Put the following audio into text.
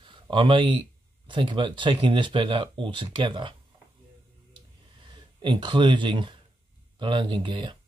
I may think about taking this bed out altogether, including the landing gear.